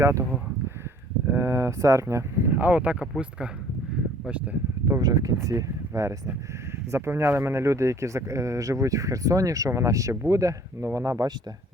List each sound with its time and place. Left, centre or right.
0.0 s speech: right
1.3 s speech: right
2.5 s speech: right
4.9 s speech: right